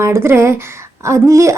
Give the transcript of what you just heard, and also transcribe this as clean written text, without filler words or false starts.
ಮಾಡಿದ್ರೆ ಅಲ್ಲಿ.